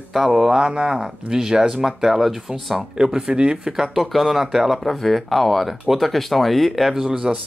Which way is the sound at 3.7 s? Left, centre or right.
Centre.